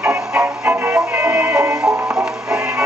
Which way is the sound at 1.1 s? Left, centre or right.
Right.